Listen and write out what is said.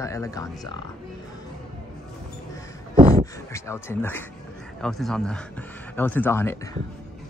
Eleganza. There's Elton, look. Elton's on it.